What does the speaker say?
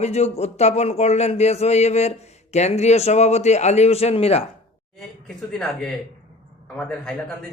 অভিযোগ উত্থাপন করলেন বিএসওয়াইএফ এর কেন্দ্রীয় সভাপতি আলী হোসেন মীরা। কিছুদিন আগে আমাদের হাইলাকান্দি।